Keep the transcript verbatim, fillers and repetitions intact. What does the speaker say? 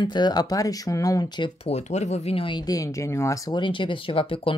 Apare și un nou început. Ori vă vine o idee ingenioasă, ori începeți ceva pe cont.